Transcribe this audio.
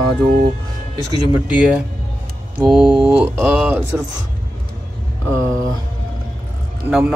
जो इसकी जो मिट्टी है वो सिर्फ नम।